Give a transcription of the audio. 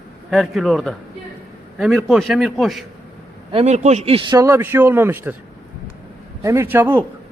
Herkül orada. Emir koş, Emir koş. Emir koş, inşallah bir şey olmamıştır. Emir çabuk.